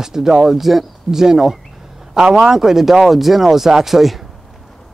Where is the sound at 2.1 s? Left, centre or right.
Right.